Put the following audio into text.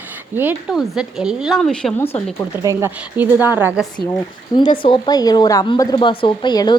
A to Z எல்லா விஷயமும் சொல்லி கொடுத்துருவேங்க. இதுதான் ரகசியம். இந்த சோப்பை ஒரு 50 ரூபா சோப்பை 70.